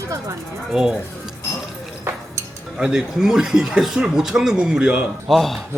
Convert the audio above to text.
어. 아, 근데 국물이 이게 술 못 참는 국물이야. 아.